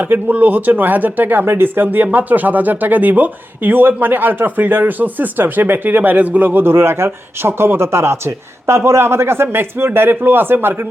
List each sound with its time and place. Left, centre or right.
0.0 s speech: right